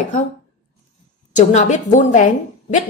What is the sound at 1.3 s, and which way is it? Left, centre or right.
Speech, left.